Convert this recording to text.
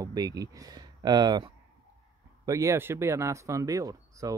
Biggie. But yeah, it should be a nice fun build. So